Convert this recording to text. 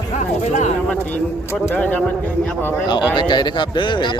อย่ามาตีนคนเด้อ อย่ามาตีน อย่าออกไป เอาออกไกลๆ นะครับเด้อ